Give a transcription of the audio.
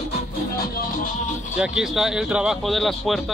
Y aquí está el trabajo de las puertas.